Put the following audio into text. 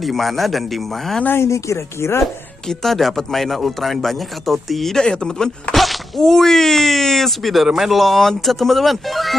Di mana dan di mana ini kira-kira kita dapat mainan Ultraman banyak atau tidak ya teman-teman? Wih, Spiderman loncat teman-teman.